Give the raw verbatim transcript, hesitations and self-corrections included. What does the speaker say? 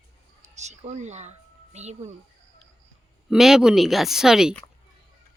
শিকন না, মেহগুনি। মেহবুনি গাছ, সরি।